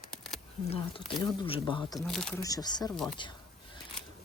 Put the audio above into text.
Да, тут його дуже багато. Треба, коротше, все рвати.